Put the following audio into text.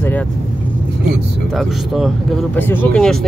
Заряд. Так что, говорю, посижу, конечно.